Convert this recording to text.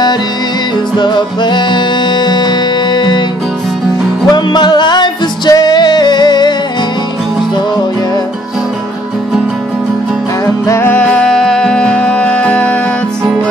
Is the place where my life has changed, oh yes. And that's